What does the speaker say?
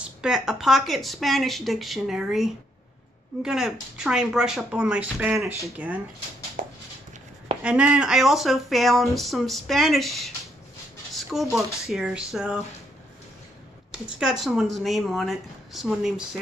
A pocket Spanish dictionary. I'm gonna try and brush up on my Spanish again. And then I also found some Spanish school books here, so it's got someone's name on it. Someone named